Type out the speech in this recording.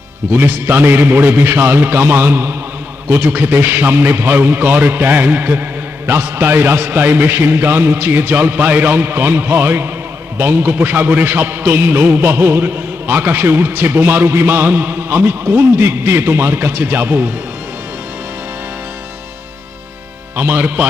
গুলিস্তানের মোড়ে বিশাল কামান, কচুক্ষেতের সামনে ভয়ঙ্কর ট্যাঙ্ক, রাস্তায় রাস্তায় মেশিন গান উঁচিয়ে জলপাই রং কনভয়, বঙ্গোপসাগরে সপ্তম নৌবহর, আকাশে উড়ছে বোমারু বিমান। আমি কোন দিক দিয়ে তোমার কাছে যাব? আমার।